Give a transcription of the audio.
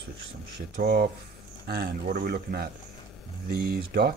Switch some shit off. And what are we looking at? These dots.